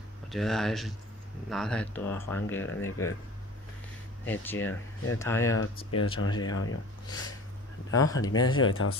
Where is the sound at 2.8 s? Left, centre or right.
Left.